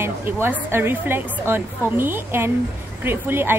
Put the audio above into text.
And it was a reflex on for me, and gratefully I